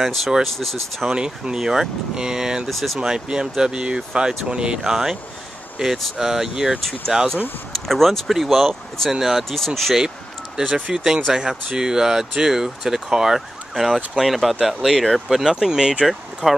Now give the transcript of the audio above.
Source, this is Tony from New York, and this is my BMW 528i. It's year 2000. It runs pretty well. It's in decent shape. There's a few things I have to do to the car, and I'll explain about that later, but nothing major. The car